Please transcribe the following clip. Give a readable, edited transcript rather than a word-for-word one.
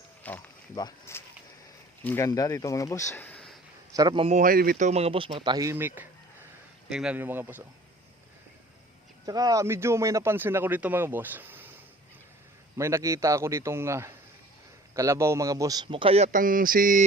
Oh, diba? Ang ganda dito, mga boss. Sarap mamuhay dito, mga boss, mga tahimik. Tingnan niyo, mga boss, oh. Tsaka medyo may napansin ako dito, mga boss. May nakita ako ditong kalabaw, mga boss. Mukha yatang si